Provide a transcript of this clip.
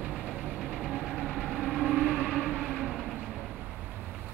(no speech)